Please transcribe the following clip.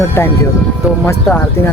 Time થયો હતો. તો મસ્ત આરતીના.